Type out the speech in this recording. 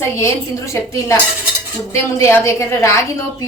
ಏನು ತಿಂದರೂ ಶಕ್ತಿ ಇಲ್ಲ ಮುದ್ದೆ ಮುಂದೆ ಯಾವ್ದು, ಯಾಕೆಂದ್ರೆ ರಾಗಿನೂ.